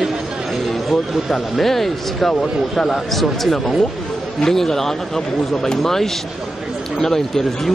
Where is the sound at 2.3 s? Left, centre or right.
Centre.